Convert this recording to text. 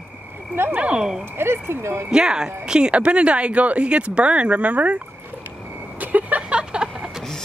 No. No. It is King Noah. Yeah, King Abinadi, he gets burned, remember?